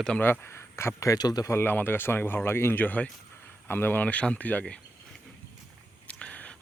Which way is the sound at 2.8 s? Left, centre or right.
Left.